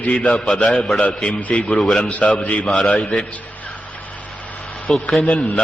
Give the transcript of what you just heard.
جی دا پدا ہے بڑا قیمتی گرو گرنتھ صاحب جی مہاراج دے۔ اوہ کہندے۔